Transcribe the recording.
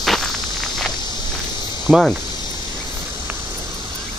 Come on.